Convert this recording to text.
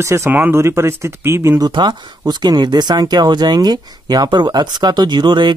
से समान दूरी पर स्थित P बिंदु था, उसके निर्देशांक क्या हो जाएंगे, यहाँ पर x का तो 0 रहेगा।